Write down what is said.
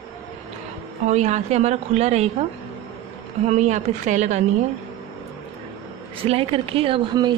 और यहाँ से हमारा खुला रहेगा। हमें यहाँ पे सिलाई लगानी है। सिलाई करके अब हमें।